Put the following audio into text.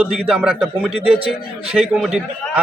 দিঘিতে আমরা একটা কমিটি দিয়েছি, সেই কমিটির।